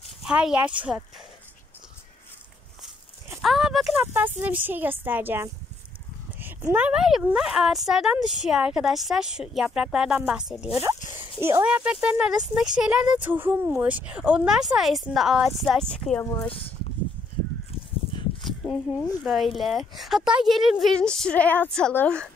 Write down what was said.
Her yer çöp. Aa, bakın hatta size bir şey göstereceğim. Bunlar var ya, bunlar ağaçlardan düşüyor arkadaşlar. Şu yapraklardan bahsediyorum. O yaprakların arasındaki şeyler de tohummuş. Onlar sayesinde ağaçlar çıkıyormuş. Hı, böyle. Hatta gelin birini şuraya atalım.